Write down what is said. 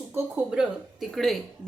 सुकं खोबरं तिकडे.